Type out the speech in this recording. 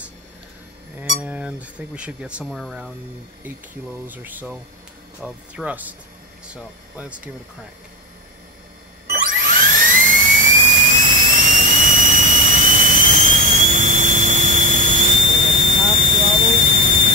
And I think we should get somewhere around 8 kilos or so of thrust. So let's give it a crank. Half throttle.